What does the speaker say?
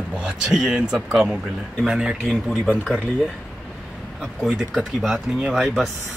बहुत चाहिए इन सब कामों के लिए। मैंने ये टीन पूरी बंद कर ली है, अब कोई दिक्कत की बात नहीं है भाई। बस।